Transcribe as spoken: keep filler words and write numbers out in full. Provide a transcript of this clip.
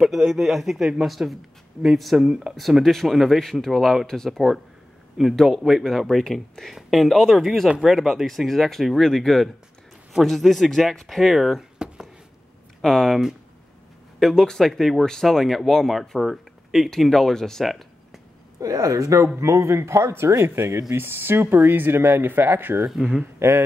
But they, they, I think they must have made some, some additional innovation to allow it to support an adult weight without breaking. And all the reviews I've read about these things is actually really good. For instance, this exact pair, um, it looks like they were selling at Walmart for eighteen dollars a set. Yeah, there's no moving parts or anything. It'd be super easy to manufacture. Mm-hmm. And